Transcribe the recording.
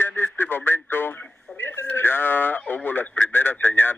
En este momento ya hubo las primeras señales.